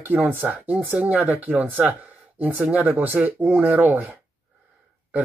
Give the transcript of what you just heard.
Chi non sa, insegnate a chi non sa, insegnate cos'è un eroe.